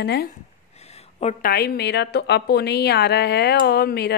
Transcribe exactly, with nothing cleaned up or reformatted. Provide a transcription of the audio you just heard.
मैंने। और टाइम मेरा तो अप होने ही आ रहा है और मेरा।